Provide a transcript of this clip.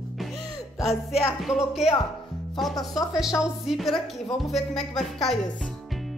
Tá certo? Coloquei, ó. Falta só fechar o zíper aqui. Vamos ver como é que vai ficar isso.